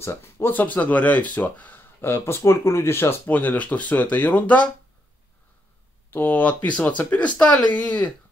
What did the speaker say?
Вот, собственно говоря, и все. Поскольку люди сейчас поняли, что все это ерунда, то отписываться перестали и.